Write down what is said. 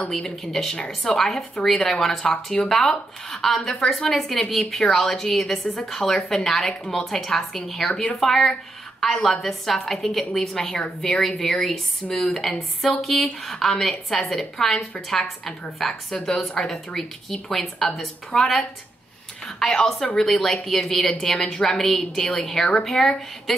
Leave-in conditioner. So I have three that I want to talk to you about. The first one is going to be Pureology. This is a Color Fanatic Multitasking Hair Beautifier. I love this stuff. I think it leaves my hair very, very smooth and silky. And it says that it primes, protects, and perfects. So those are the three key points of this product. I also really like the Aveda Damage Remedy Daily Hair Repair.